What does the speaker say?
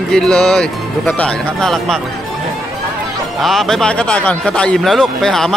กินเลยดูกระต่ายนะครับน่ารักมากเลย bye bye กระต่ายก่อนกระต่ายอิ่มแล้วลูกไปหามา